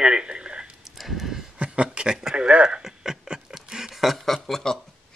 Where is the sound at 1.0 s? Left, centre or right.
Centre.